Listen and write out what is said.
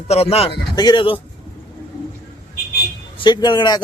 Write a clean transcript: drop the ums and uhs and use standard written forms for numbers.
ಅದನ್ನ ತೆಗೀರಿ. ಅದು ಸೀಟ್ ಕೆಳಗಡೆ.